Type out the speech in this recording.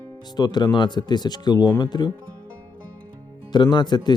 113 тисяч кілометрів, 13.